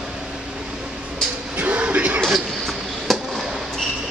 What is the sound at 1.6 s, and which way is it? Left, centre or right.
Music, right.